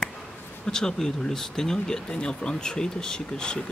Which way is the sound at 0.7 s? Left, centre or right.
Centre.